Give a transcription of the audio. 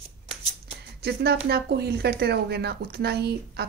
जितना अपने आप को हील करते रहोगे ना, उतना ही आप।